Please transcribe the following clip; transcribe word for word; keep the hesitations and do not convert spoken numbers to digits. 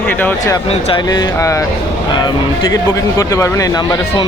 এটা হচ্ছে আপনি চাইলে টিকিট বুকিং করতে পারবেন এই নাম্বারে ফোন।